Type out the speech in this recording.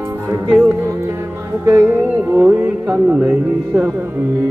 叫竟會跟你相遇。